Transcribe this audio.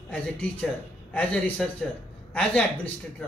As a teacher, as a researcher, as a administrator.